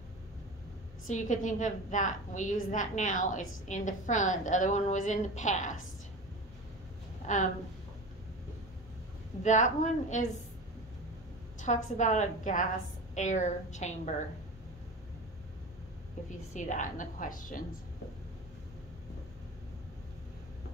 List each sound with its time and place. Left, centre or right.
1.0 s a woman's voice: left
7.3 s a woman's voice: left
9.4 s a woman's voice: left
11.6 s a woman's voice: left
16.5 s a woman's voice: left